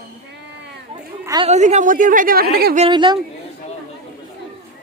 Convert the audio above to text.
আর ওইদিকে মতির ভাইদের বাসা থেকে বের হইলাম।